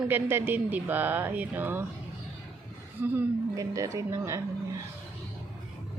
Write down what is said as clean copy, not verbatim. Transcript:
Ang ganda din, di ba? Ganda rin ng ano niya.